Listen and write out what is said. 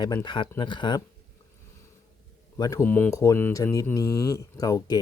บรรทัดนะครับ วัตถุมงคลชนิดนี้เก่าแก่